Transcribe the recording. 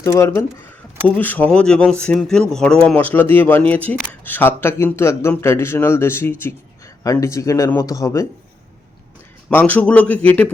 পারবেন। খুবই সহজ এবং সিম্পল ঘরোয়া মশলা দিয়ে বানিয়েছি। স্বাদটা কিন্তু একদম ট্র্যাডিশনাল দেশি হান্ডি চিকেনের মতো হবে। মাংসগুলোকে কেটে।